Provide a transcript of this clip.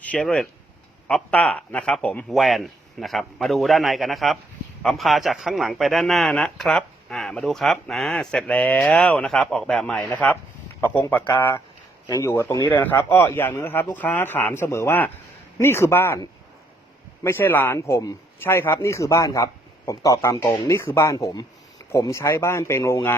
Chevrolet Optra นะครับผมแวนนะครับ มาดูด้านในกันนะครับผมพาจากข้างหลังไปด้านหน้านะครับ มาดูครับนะเสร็จแล้วนะครับ ออกแบบใหม่นะครับปากกงปากกายังอยู่ตรงนี้เลยนะครับอ้ออีกอย่างหนึงนะครับ ลูกค้าถามเสมอว่า นี่คือบ้าน ไม่ใช่ร้านผม ใช่ครับ นี่คือบ้านครับ ผมตอบตามตรง นี่คือบ้านผม ผมใช้บ้านเป็นโรงงาน